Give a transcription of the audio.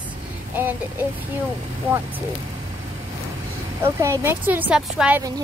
And if you want to. Okay, make sure to subscribe and hit.